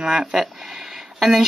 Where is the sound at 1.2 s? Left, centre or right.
Right.